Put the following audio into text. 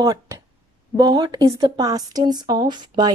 Bought. Bought is the past tense of buy.